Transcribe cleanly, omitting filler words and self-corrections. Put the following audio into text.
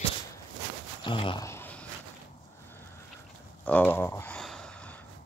Oh.